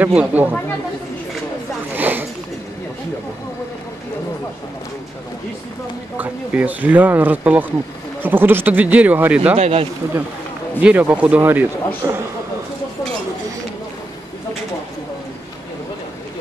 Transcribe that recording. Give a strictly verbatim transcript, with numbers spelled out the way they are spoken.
Будет плохо. Капец, ля, располохнул. Что, походу, что-то дерево горит, да? Дай дальше пойдем. Дерево, походу, горит.